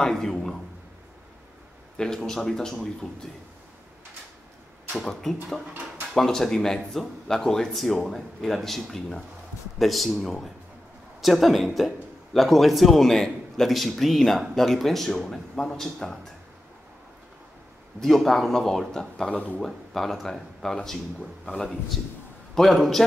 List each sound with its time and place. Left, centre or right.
0.0 s a man's voice: centre
2.0 s speech: centre
4.9 s speech: centre
18.0 s speech: centre
19.3 s speech: left
19.6 s speech: centre
22.5 s speech: centre